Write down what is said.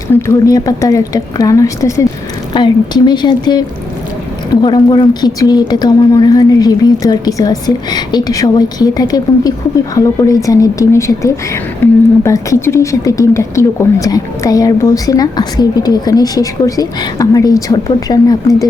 ধনিয়া পাতার একটা ঘ্রাণ আসতেছে। আর ডিমের সাথে গরম গরম খিচুড়ি, এটা তো আমার মনে হয় না রিভিউ দেওয়ার কিছু আছে, এটা সবাই খেয়ে থাকে এবং কি খুবই ভালো করেই জানে ডিমের সাথে বা খিচুড়ির সাথে ডিমটা কীরকম যায়। তাই আর বলছি না, আজকের ভিডিও এখানেই শেষ করছি। আমার এই ঝটপট রান্না আপনাদের।